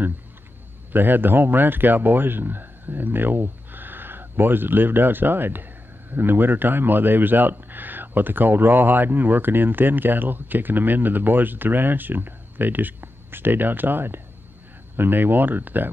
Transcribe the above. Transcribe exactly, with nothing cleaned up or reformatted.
And they had the home ranch cowboys and, and the old boys that lived outside. In the wintertime, while they was out what they called rawhiding, working in thin cattle, kicking them into the boys at the ranch, and they just stayed outside. And they wanted it that